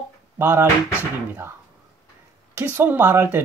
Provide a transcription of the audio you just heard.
말할 집입니다. 귓속 말할.